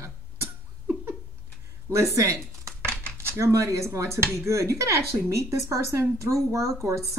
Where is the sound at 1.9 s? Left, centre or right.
Right.